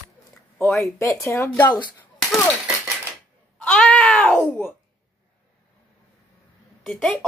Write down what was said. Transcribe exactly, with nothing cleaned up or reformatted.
Alright, bet ten hundred dollars. Ow! Did they?